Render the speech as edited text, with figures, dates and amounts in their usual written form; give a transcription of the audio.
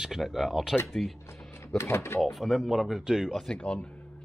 Disconnect that. I'll take the pump off, and then what I'm going to do, I think, on